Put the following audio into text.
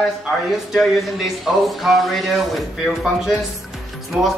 Are you still using this old car radio with few functions, small